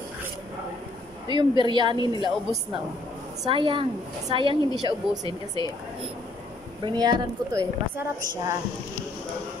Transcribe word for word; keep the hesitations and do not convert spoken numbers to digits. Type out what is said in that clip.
Ito yung biryani nila, ubos na oh. Sayang. Sayang hindi siya ubusin kasi binayaran ko to eh. Masarap siya.